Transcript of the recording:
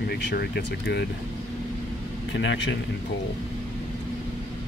Make sure it gets a good connection and pull.